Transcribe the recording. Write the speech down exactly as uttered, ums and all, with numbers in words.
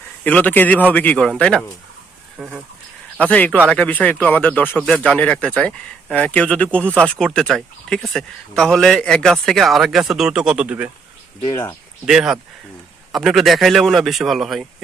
এগুলো তো কেজি ভাবে বিক্রি করেন, তাই না? হ্যাঁ, হ্যাঁ। আচ্ছা, একটু আরেকটা বিষয় একটু আমাদের দর্শকদের জানিয়ে রাখতে চাই, আহ, কেউ যদি কচু চাষ করতে চায়, ঠিক আছে, তাহলে এক গাছ থেকে আরেক গাছের দূরত্ব কত দিবে? দেড় হাত। দেড় হাত। আপনি একটু দেখাইলেও না বেশি ভালো হয়।